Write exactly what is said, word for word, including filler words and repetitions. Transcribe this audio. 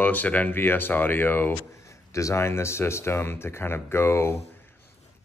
At N V S Audio designed this system to kind of go